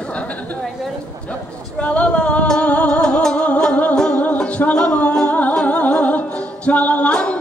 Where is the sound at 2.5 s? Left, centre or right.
Centre.